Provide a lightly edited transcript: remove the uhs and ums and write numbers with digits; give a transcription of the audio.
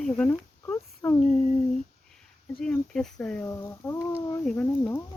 이거는 꽃송이 아직 안 피었어요. 이거는 너무.